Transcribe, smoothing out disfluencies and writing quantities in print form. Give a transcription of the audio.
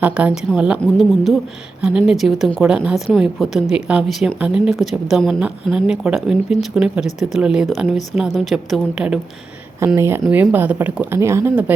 ఆ కాంచన వల్ల ముందు ముందు అనన్య జీవితం కూడా నాశనం అయిపోతుంది. ఆ విషయం అనన్యకు చెబుదామన్నా అనన్య కూడా వినిపించుకునే పరిస్థితిలో లేదు అని విశ్వనాథం చెప్తూ ఉంటాడు. అన్నయ్య నువ్వేం బాధపడకు అని ఆనంద.